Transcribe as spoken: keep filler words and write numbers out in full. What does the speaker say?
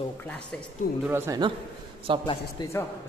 Class चाहिँ यस्तो हुँदो रहेछ होइन, सब क्लास यस्तै छ।